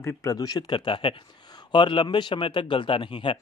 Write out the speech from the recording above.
भी प्रदूषित करता है और लंबे समय तक गलता नहीं है।